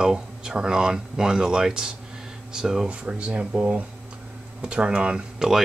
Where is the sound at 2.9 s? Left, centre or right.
Right.